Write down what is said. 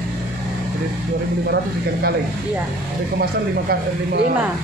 Jadi 2.500 ikan kaleng. Iya. Jadi kemasan 5. 5.